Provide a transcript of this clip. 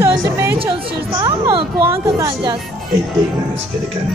Öldürmeye çalışıyoruz, tamam mı? Puan kazanacağız. El değmemesi gereken.